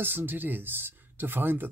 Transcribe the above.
Pleasant it is to find that